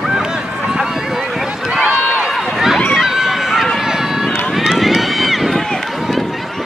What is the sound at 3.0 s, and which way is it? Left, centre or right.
Run, centre.